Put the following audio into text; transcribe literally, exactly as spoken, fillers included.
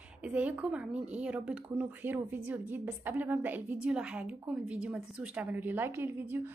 ازيكم عاملين إيه؟ يا رب تكونوا بخير. وفيديو جديد، بس قبل ما ابدا الفيديو لو هيعجبكم الفيديو ما تنسوش تعملوا لي like للفيديو.